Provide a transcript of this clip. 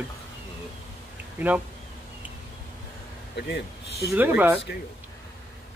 You know, Again, if you think about it, scale.